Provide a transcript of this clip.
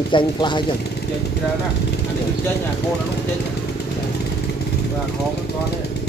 ចេញខ្លះហើយចឹង ចេញច្រើនណាស់អានេះចេញអាកូនអានោះចេញបាទក្រហមគាត់នេះ។